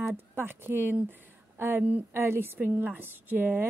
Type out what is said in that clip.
Back in early spring last year.